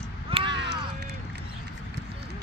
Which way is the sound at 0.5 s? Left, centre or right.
Right.